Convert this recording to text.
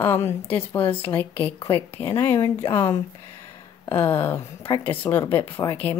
This was like a quick, and I even practiced a little bit before I came.